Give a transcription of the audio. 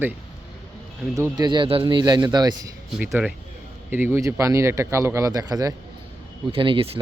আমি দৌড় দিয়ে যাই দাঁড়িয়ে এই লাইনে দাঁড়াইছি ভিতরে। এদিকে ওই যে পানির একটা কালো কালো দেখা যায়, ওইখানে গেছিলাম।